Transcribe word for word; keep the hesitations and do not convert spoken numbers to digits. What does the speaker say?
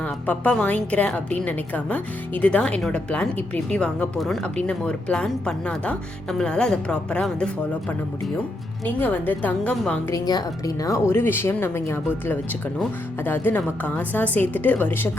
அப்பப்போ வாங்கிக்கிறேன் அப்படின்னு நினைக்காம, இதுதான் என்னோடய பிளான், இப்படி இப்படி வாங்க போகிறோம் அப்படின்னு நம்ம ஒரு பிளான் பண்ணாதான் நம்மளால் அதை ப்ராப்பராக வந்து ஃபாலோ பண்ண முடியும். நீங்கள் வந்து தங்கம் வாங்குறீங்க அப்படின்னா ஒரு விஷயம் நம்ம ஞாபகத்தில் வச்சுக்கணும். அதாவது நம்ம காசாக சேர்த்துட்டு வருஷ.